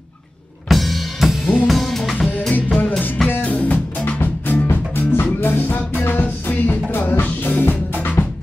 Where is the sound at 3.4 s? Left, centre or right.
Left.